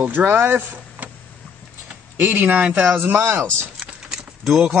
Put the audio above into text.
Drive, 89,000 miles. Dual